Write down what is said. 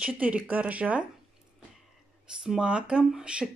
4 коржа с маком,